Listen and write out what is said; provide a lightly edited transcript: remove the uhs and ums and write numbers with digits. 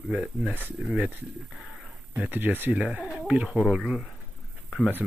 Ve neticesiyle bir horozu kümesimize.